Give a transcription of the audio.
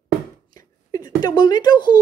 The little.